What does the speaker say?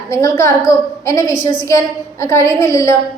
നിങ്ങൾക്കാർക്കും എന്നെ വിശ്വസിക്കാൻ കഴിയുന്നില്ലല്ലോ.